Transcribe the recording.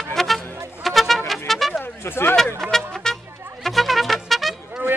Just.